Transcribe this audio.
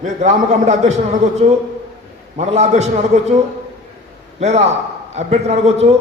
మీరు గ్రామ కమిటీ అధ్యక్షుని అడగొచ్చు, మండలాధ్యక్షుని అడగొచ్చు, లేదా అభ్యర్థిని అడగొచ్చు.